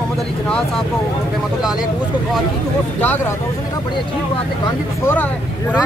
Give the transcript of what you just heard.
मोहम्मद अली जिन्ना साहब को रहमतुल्लाह अलैह को उसको कॉल की तो वो जाग रहा था। उसने कहा बड़ी अजीब बात है, गांधी तो सो रहा है और।